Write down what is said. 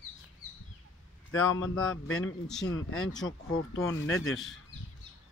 Devamında benim için en çok korktuğun nedir?